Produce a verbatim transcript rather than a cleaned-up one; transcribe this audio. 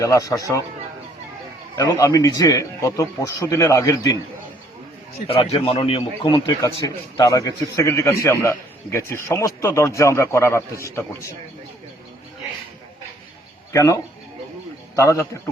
জেলা শাসক এবং আমি নিজে গত পরশু দিনের আগের দিন রাজ্যের মাননীয় মুখ্যমন্ত্রীর কাছে, তার আগে চিফ সেক্রেটারির কাছে আমরা গেছি। সমস্ত দরজা আমরা করার রাখতে চেষ্টা করছি। কেন? তারা যাতে একটু।